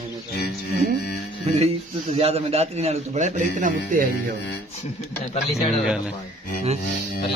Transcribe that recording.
اس توں زیادہ میں ݙاتری نال تو بڑا، پر اتنا متے ہے یہ۔ پرلی سائیڈ۔